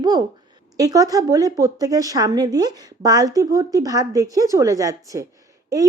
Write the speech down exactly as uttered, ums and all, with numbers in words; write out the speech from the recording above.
এ কথা বলে প্রত্যেকের সামনে দিয়ে বালতি ভর্তি ভাত দেখিয়ে চলে যাচ্ছে। এই।